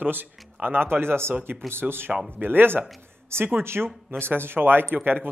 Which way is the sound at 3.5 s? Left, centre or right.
Right.